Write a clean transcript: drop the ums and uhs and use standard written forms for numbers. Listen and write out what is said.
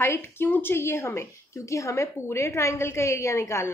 Height क्यों चाहिए हमें? क्योंकि हमें पूरे ट्रायंगल का एरिया निकालना।